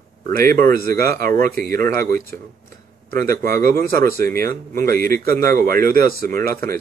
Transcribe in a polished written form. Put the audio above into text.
Laborers가 are working, 일을 하고 있죠. 그런데 과거분사로 쓰면 뭔가 일이 끝나고 완료되었음을 나타내죠.